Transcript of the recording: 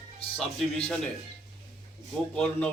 Sub ডিভিশনের গোকর্ণ।